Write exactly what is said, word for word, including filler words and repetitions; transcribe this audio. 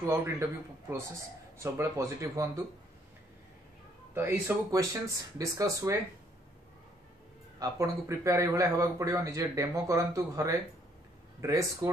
Throughout interview process ସବୁବେଳେ positive ହୁଅନ୍ତୁ। ତ ଏଇ ସବୁ କ୍ୱେଶ୍ଚନ୍ସ ଡିସ୍କସ୍ ହୁଏ। ଆପଣଙ୍କୁ ପ୍ରିପେୟାର ଏଇଭଳିଆ ହେବାକୁ ପଡ଼ିବ। ନିଜେ ଡେମୋ କରନ୍ତୁ ଘରେ, ଡ୍ରେସ୍ କୋଡ୍।